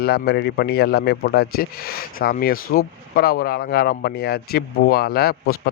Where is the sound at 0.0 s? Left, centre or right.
Left.